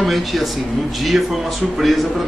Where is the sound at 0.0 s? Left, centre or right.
Centre.